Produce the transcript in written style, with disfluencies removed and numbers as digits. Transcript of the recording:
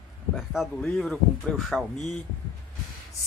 No Mercado Livre eu comprei o Xiaomi.